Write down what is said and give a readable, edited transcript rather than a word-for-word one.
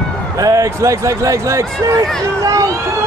Legs, legs, legs, legs, legs.